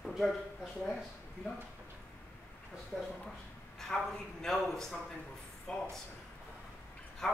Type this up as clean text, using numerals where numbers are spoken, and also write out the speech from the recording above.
Well, Judge, that's what I asked, if he knows. That's my question. How would he know if something were false or not? How